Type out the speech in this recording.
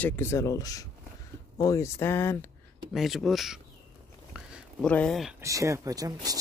Güzel olur. O yüzden mecbur buraya şey yapacağım.